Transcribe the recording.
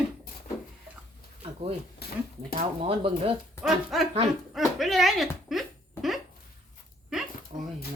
อ่ะคุยไม่เท้าหมอนเบิ่งเด้อ เอ้ยเอ้ย หั่น เอ้ยเป็นอะไรเนี่ย โอ้ย